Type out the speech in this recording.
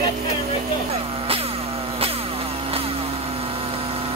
That tire right there.